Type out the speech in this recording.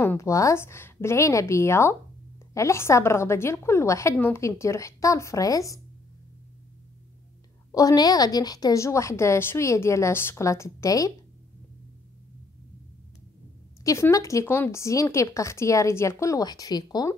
بالفرامبواز بالعنبيه على حساب الرغبة ديال كل واحد، ممكن ديروا حتى الفريز. وهنايا غادي نحتاجو واحد شوية ديال الشوكولاتة الدايب. كيف ما قلت لكم التزيين كيبقى اختياري ديال كل واحد فيكم.